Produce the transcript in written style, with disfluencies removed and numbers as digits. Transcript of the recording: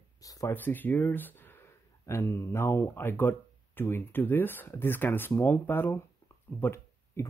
5-6 years, and now I got to into this kind of small paddle, but it